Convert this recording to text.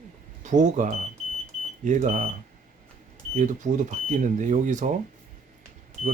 부호가 얘도 부호도 바뀌는데 여기서.